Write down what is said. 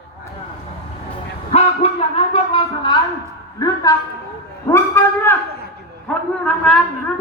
ถ้าคุณอยากให้พวกเราสลายหรือกลับ คุณก็เรียก คนที่ทำงานหรือ